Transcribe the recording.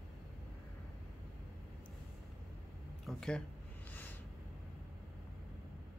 Okay.